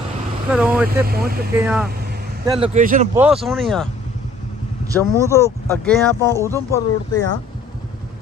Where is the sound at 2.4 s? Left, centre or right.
Centre.